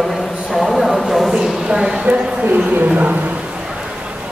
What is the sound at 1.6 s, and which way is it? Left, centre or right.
Speech, centre.